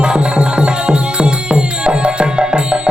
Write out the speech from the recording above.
மதியழகி. நீ.